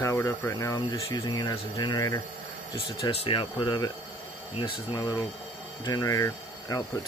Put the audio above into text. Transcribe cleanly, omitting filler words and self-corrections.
Powered up right now. I'm just using it as a generator just to test the output of it. And this is my little generator output.